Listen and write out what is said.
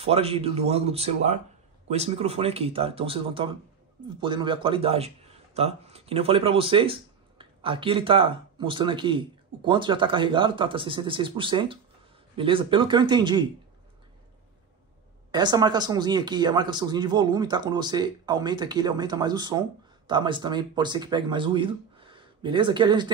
Fora do ângulo do celular, com esse microfone aqui, tá? Então vocês vão estar podendo ver a qualidade, tá? Que nem eu falei pra vocês, aqui ele tá mostrando aqui o quanto já tá carregado, tá? Tá 66%, beleza? Pelo que eu entendi, essa marcaçãozinha aqui é a marcaçãozinha de volume, tá? Quando você aumenta aqui, ele aumenta mais o som, tá? Mas também pode ser que pegue mais ruído, beleza? Aqui a gente tem